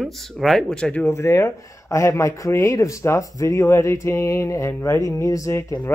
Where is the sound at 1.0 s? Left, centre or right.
Left.